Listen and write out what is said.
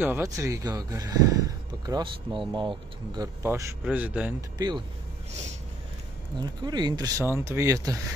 Vecrīgā gar pa krastmalu maukt, gar pašu prezidenta pili. Ar kur interesanta vieta.